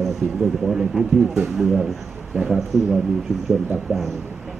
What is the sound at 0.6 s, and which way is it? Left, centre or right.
A man's voice, centre.